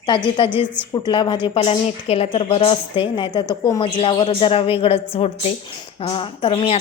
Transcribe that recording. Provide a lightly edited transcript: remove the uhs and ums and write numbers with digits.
ताजी ताजीच कुठला भाजीपाला नीट केला तर बरं असते, नाहीतर तो कोमजल्यावर जरा वेगळंच होते. तर मी.